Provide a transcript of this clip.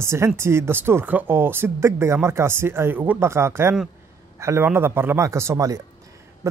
Ansixintii dastuurka oo si deg deg ah markaasi ay ugu dhaqaaqeen xildhibaanada baarlamaanka Soomaaliya.